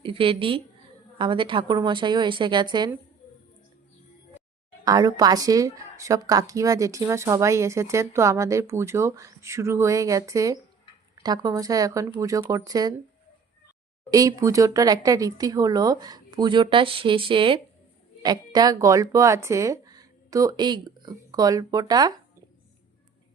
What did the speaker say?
Ready. আমাদের ঠাকুরমশাইও এসে গেছেন, আরও পাশে সব কাকিমা জেঠিমা সবাই এসেছেন। তো আমাদের পুজো শুরু হয়ে গেছে, ঠাকুরমশাই এখন পুজো করছেন। এই পুজোটার একটা রীতি হলো, পুজোটা শেষে একটা গল্প আছে। তো এই গল্পটা।